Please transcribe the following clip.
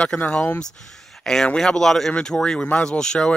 In their homes, and we have a lot of inventory. We might as well show it.